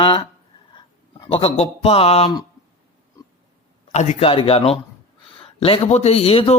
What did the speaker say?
ఒక గొప్ప అధికారిగానో లేకపోతే ఏదో.